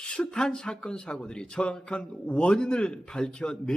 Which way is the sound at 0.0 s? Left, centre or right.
Centre.